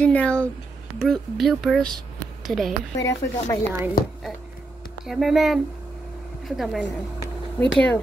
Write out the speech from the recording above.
Jannelle bloopers today. Wait, I forgot my line. Cameraman, I forgot my line. Me too.